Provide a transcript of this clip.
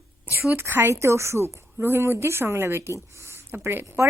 সুদ খাইতেও সুখ, রহিমদ্দির সংলা বেটি। তারপরে।